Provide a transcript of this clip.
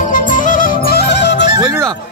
বন্ধুরা।